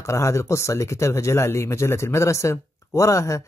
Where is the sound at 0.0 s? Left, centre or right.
Left.